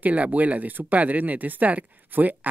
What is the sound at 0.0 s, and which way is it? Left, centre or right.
Speech, right.